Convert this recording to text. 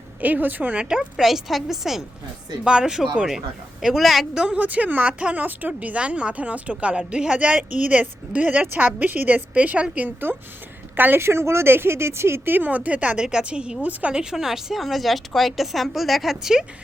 এই হচ্ছে ওনাটা, প্রাইস থাকবে সেম। হ্যাঁ, same। 1200 করে। 1200 টাকা। এগুলো একদম হচ্ছে মাথা নষ্ট ডিজাইন, মাথা নষ্ট কালার। 2026 ঈদ স্পেশাল কিন্তু কালেকশনগুলো দেখিয়ে দিচ্ছি। ইতিমধ্যে তাদের কাছে হিউজ কালেকশন আসছে, আমরা জাস্ট কয়েকটা স্যাম্পল দেখাচ্ছি।